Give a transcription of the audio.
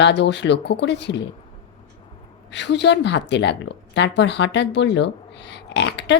দোষ লক্ষ্য করেছিলে? সুজন ভাবতে লাগলো, তারপর হঠাৎ বলল, একটা।